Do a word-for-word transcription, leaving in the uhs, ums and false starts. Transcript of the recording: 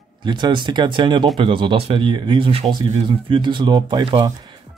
Glitzer-Sticker zählen ja doppelt, also das wäre die Riesenchance gewesen für Düsseldorf Pfeiffer.